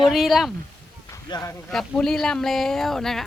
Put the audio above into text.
บุรีรัมย์ กับบุรีรัมย์แล้วนะคะ